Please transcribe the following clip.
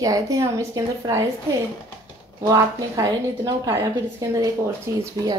आए थे हम, इसके अंदर फ्राइज थे, वो आपने खाए नहीं, इतना उठाया। फिर इसके अंदर एक और चीज़ भी है।